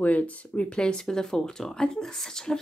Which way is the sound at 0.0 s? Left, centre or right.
Left.